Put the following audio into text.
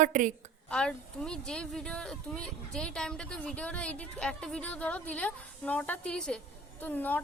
Trick. আর তুমি যেই টাইমটাতে ভিডিওটা এডিট, একটা ভিডিও ধরো দিলে 9:30-এ, তো।